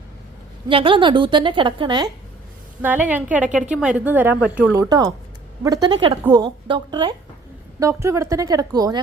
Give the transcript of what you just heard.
ഞങ്ങൾ നടുവ് തന്നെ കിടക്കണേ, എന്നാലേ ഞങ്ങൾക്ക് ഇടയ്ക്കിടയ്ക്ക് മരുന്ന് തരാൻ പറ്റുള്ളൂ കേട്ടോ. ഇവിടെ തന്നെ കിടക്കുവോ ഡോക്ടറെ? ഡോക്ടർ ഇവിടെ തന്നെ കിടക്കുവോ?